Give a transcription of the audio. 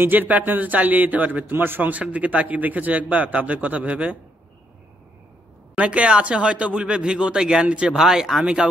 নিজের প্যাটার্ন চালিয়ে যেতে পারবে, তোমার সংসার দিকে তাকিয়ে দেখেছো একবার তাদের কথা ভেবে? অনেকে আছে হয়তো বলবে ভিগোতে জ্ঞান দিচ্ছে, ভাই আমি কাউকে।